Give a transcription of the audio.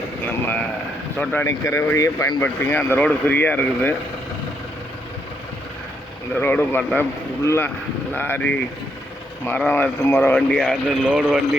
நம்ம சோட்டானிக்கரை வழியே பயன்படுத்திங்க. அந்த ரோடு ஃப்ரீயாக இருக்குது. இந்த ரோடு பார்த்தா ஃபுல்லாக லாரி, மரம் எடுத்து போகிற வண்டி, அது லோடு வண்டி.